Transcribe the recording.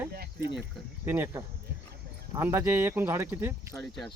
3 acre. 3 acre. अंदाजे एकूण झाडं किती? 450.